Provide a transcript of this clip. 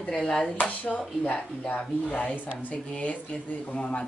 Entre el ladrillo y la viga esa, no sé qué es, que es como.